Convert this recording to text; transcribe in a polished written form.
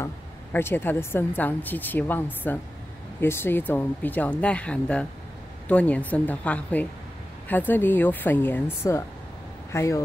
而且它的生长极其旺盛，也是一种比较耐寒的多年生的花卉。它这里有粉颜色，还有。